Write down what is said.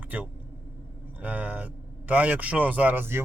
Та якщо зараз є.